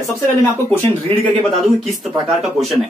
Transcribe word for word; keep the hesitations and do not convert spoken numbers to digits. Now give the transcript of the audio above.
सबसे पहले मैं आपको क्वेश्चन रीड करके बता दूं किस प्रकार का क्वेश्चन है।